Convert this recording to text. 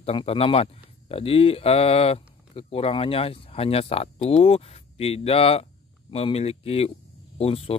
Batang tanaman. Jadi kekurangannya hanya satu, tidak memiliki unsur.